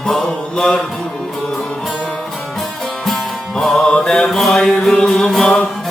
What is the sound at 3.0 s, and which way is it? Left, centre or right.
Music, centre.